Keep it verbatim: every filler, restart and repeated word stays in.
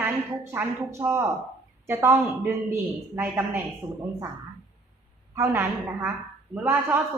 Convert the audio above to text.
นั้นทุกชั้นทุกช่อจะต้องดึงดิ่งในตำแหน่งศูนย์องศา เท่านั้นนะคะ สมมติว่าช่อ